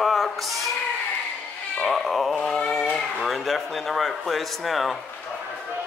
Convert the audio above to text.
Box. Uh-oh, we're definitely in the right place now.